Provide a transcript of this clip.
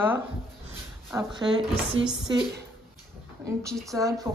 Après, ici, c'est une petite salle pour